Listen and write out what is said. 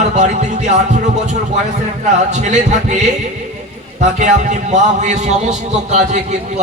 বাড়িতে যদি 18 বছর বয়সের একটা ছেলে থাকে, তাকে আপনি মা হয়ে সমস্ত কাজে কিন্তু।